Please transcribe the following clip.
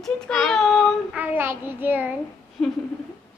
Çutkoyum. Abla.